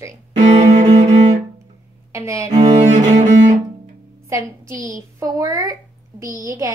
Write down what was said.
String. And then 74, B again.